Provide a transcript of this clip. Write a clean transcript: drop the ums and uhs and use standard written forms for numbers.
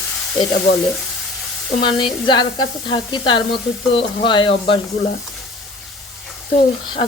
এটা বলে। তো মানে যার কাছে থাকি তার মতো তো হয় অভ্যাসগুলা। তো।